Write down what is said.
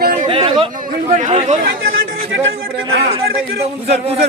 ఇప్పుడు ఏమైందంటే ఇంతకుముందు.